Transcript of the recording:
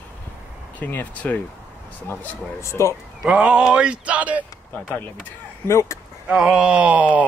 King F2. That's another square. Stop. Oh, he's done it! Don't let me do it. Milk. Oh!